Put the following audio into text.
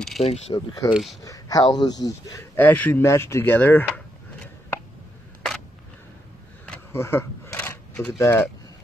Think so, because how this is actually matched together. Look at that.